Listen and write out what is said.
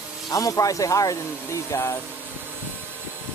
I'm gonna probably say higher than these guys.